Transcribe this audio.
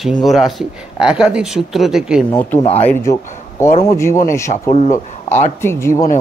সিংহ রাশি, একাধিক সূত্র থেকে নতুন আয়ের যোগ, কর্মজীবনে সাফল্য, আর্থিক জীবনে।